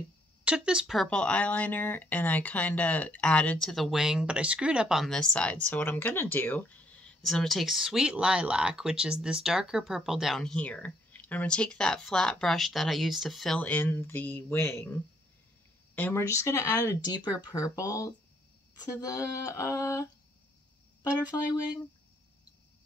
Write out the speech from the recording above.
Took this purple eyeliner and I kind of added to the wing, but I screwed up on this side. So what I'm going to do is I'm going to take Sweet Lilac, which is this darker purple down here. And I'm going to take that flat brush that I used to fill in the wing, and we're just going to add a deeper purple to the butterfly wing.